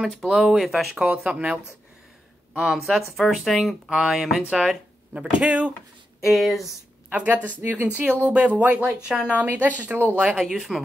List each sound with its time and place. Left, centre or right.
0.2 s speech: centre
5.1 s speech: centre
6.2 s speech: centre
7.1 s speech: right
9.4 s speech: right
10.1 s speech: centre